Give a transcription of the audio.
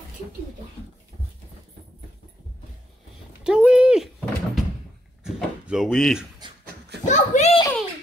To do that. Zoe! Zoe! Zoe!